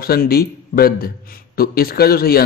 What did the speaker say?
Option D वृद्ध। तो इसका जो सही